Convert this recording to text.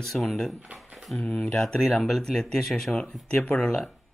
ഉണ്ട്. രാത്രിയിൽ അമ്പലത്തിൽ എത്തിയപ്പോഴുള്ള.